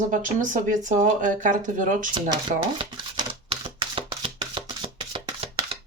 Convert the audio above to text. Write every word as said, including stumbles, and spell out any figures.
Zobaczymy sobie, co karty wyroczni na to.